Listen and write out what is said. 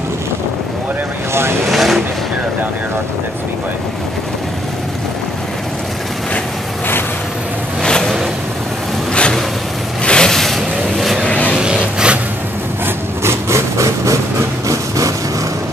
Whatever you like, that's taken care of down here at Architect Speedway.